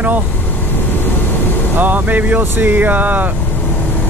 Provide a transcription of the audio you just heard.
Maybe you'll see.